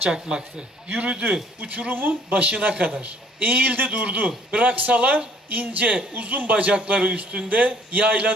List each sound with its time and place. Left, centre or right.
0.1 s speech: right
0.8 s a man's voice: right
1.9 s speech: right
2.3 s a man's voice: right